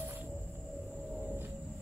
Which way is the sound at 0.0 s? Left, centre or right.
Right.